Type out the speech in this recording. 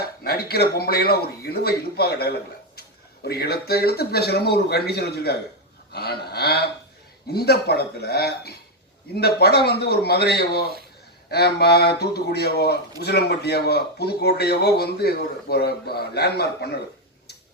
நடிக்கிற பொம்பளையெல்லாம் ஒரு இழுவை இழுப்பாக டைலாக்ல ஒரு இழுத்த இழுத்து பேசணும்னு ஒரு கண்டிஷன் வச்சிருக்காங்க. ஆனா இந்த படத்துல இந்த படம் வந்து ஒரு மதுரையவோ தூத்துக்குடியவோ உசிலம்பட்டியவோ புதுக்கோட்டையவோ வந்து ஒரு லேண்ட்மார்க் பண்ணல.